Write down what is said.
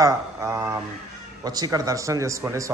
వచ్చి ఇక్కడ దర్శనం చేసుకోండి.